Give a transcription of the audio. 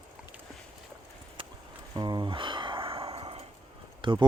더.